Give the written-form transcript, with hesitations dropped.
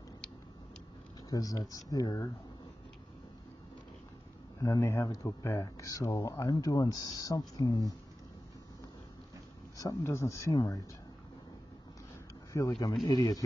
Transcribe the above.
Because that's there. And then they have it go back. So I'm doing something doesn't seem right. I feel like I'm an idiot here.